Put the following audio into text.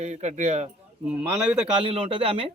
ఇక్కడ మానవిత కాలనీలో ఉంటుంది ఆమె.